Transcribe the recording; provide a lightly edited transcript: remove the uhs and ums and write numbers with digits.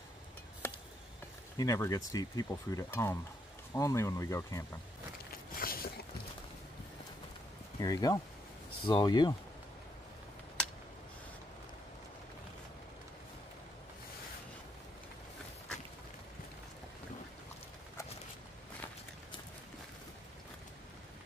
He never gets to eat people food at home, only when we go camping. Here you go. This is all you.